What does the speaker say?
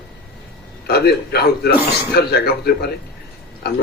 তাদের গ্রাহকদের আস্থার জায়গা হতে পারে। আমরা।